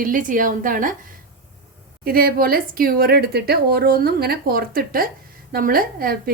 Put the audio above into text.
Grill ചെയ്യാവുന്നതാണ്. ഇതേപോലെ skewer എടുത്തിട്ട് ഓരോന്നും ഇങ്ങനെ കോർത്തിട്ട് നമ്മൾ.